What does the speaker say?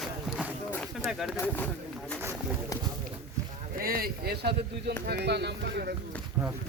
এর সাথে দুইজন থাকবা, নাম্বার।